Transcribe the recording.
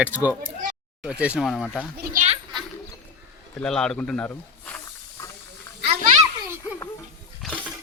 Let's go. వచ్చేసినాం అనమాట. పిల్లలు ఆడుకుంటున్నారు.